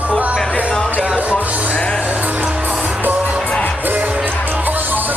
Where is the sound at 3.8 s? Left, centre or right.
Right.